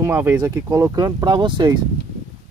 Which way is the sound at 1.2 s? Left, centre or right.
Right.